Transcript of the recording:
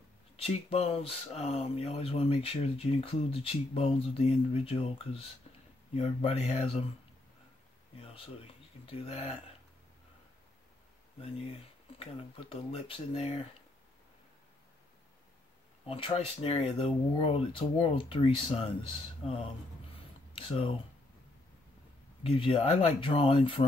Cheekbones, you always want to make sure that you include the cheekbones of the individual because, you know, everybody has them. You know, so you can do that. Then you kind of put the lips in there. On Trisunaria, the world, it's a world of three suns. So gives you, I like drawing from.